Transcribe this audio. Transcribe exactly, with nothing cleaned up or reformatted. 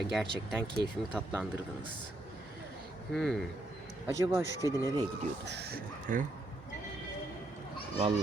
Gerçekten keyfimi tatlandırdınız. Hmm. Acaba şu kedi nereye gidiyordur? Hı? Vallahi.